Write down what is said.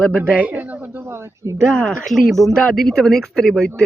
Лебедей. Щойно годували хлібом. Да, хлібом, да, дивіться, вони як стрибають.